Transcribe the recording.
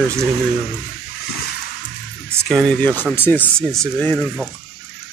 20 مليون. سكاني ديال 50 60 70 الفوق.